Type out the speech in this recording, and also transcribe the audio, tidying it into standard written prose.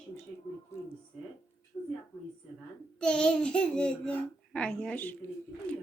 Teyze dedim. Hayır.